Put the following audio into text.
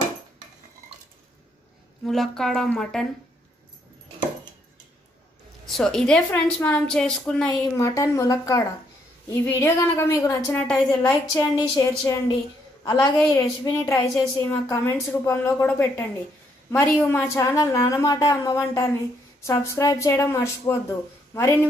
ములక్కాడ mutton. So ఇదే friends మనం చేసుకున్న ఈ మటన్ ములక్కాడ. ఈ వీడియో కనుక మీకు నచ్చినట్టయితే లైక్ చేయండి, షేర్ చేయండి. అలాగే ఈ రెసిపీని ట్రై చేసి మా కమెంట్స్ రూపంలో కూడా పెట్టండి. మరియు మా ఛానల్ నాన్నమాట అమ్మ వంటని సబ్స్క్రైబ్ చేయడం మర్చిపోవద్దు. మరిన్ని.